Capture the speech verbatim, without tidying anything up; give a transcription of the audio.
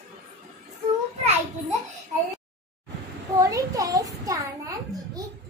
Super ആയിട്ടുണ്ട്. പൊളി taste ആണ്. ഈ.